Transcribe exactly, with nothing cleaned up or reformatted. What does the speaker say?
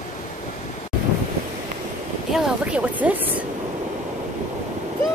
Ella, look at what's this?